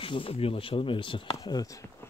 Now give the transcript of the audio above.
Şuradan bir yol açalım erisin. Evet.